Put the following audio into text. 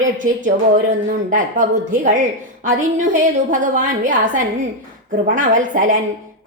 രക്ഷിച്ചു പോരുന്നുണ്ടൽപബുദ്ധികൾ. അതിന്നു ഹേതു ഭഗവാൻ വ്യാസൻ കൃപണവത്സലൻ.